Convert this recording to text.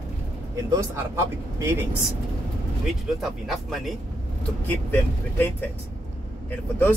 And those are public buildings which don't have enough money to keep them repainted. And for those